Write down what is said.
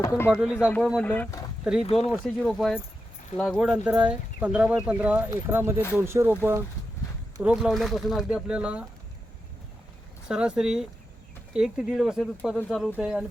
कोकण भाटोली जांभळ म्हटलं तर ही 2 वर्षाची रोपं आहेत. लागवड अंतर आहे 15 बाय 15. एकरामध्ये 200 रोपं. रोप लावल्यापासून अगदी आपल्याला सरासरी 1 ते 1.5 वर्षात उत्पादन चालू होत आहे आणि.